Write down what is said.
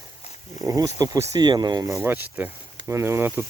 Густо посіяна вона, бачите? У мене вона тут.